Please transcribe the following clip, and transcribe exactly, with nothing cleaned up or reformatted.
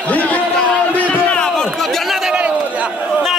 Libero, libero! Porco Dio, andate via!